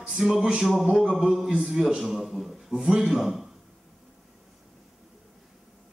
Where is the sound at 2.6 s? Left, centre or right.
Centre.